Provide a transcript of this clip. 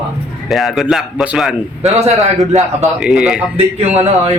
Kaya good luck, Boss Man. Pero sir, good luck. Update yung ano,